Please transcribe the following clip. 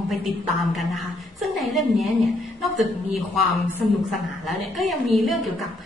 ไปติดตามกันนะคะ ซึ่งในเรื่องนี้เนี่ยนอกจากมีความสนุกสนานแล้วเนี่ยก็ยังมีเรื่องเกี่ยวกับ